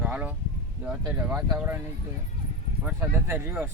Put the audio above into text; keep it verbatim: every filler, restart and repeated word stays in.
હાલો, જો અત્યારે વાતાવરણ રીતે વરસાદ અત્યારે રહ્યો.